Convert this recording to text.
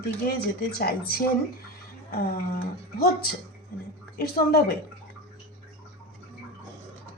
দিকে যেতে চাইছেন, হচ্ছে, মানে it's on the way.